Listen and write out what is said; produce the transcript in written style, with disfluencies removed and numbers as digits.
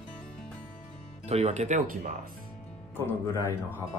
取り分けておきます。このぐらいの幅。